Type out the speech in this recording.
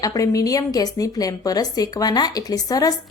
આપણે મીડિયમ ગેસની ફ્લેમ પર જ શેકવાના, એટલે સરસ.